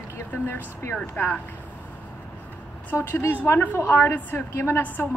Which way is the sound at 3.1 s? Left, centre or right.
Left.